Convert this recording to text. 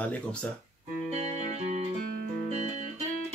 Parler comme ça.